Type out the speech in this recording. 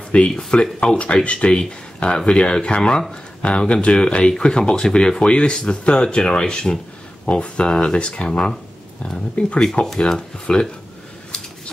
The Flip UltraHD video camera. We're going to do a quick unboxing video for you. This is the third generation of this camera. They've been pretty popular, the Flip. So